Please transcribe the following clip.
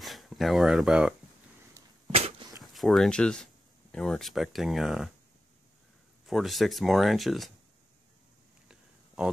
Now we're at about 4 inches, and we're expecting 4 to 6 more inches. All